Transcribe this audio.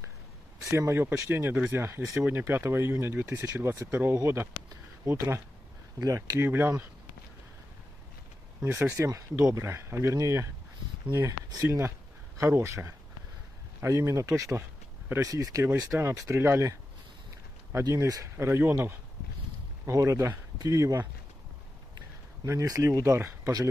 Всем мое почтение, друзья. И сегодня 5 июня 2022 года. Утро для киевлян не совсем доброе, а вернее не сильно хорошее. А именно то, что российские войска обстреляли один из районов города Киева, нанесли удар по железнодорожному.